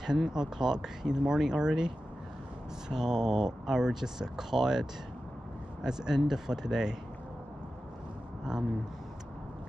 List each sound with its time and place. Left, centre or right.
0.0 s speech: centre
2.9 s speech: centre
5.9 s speech: centre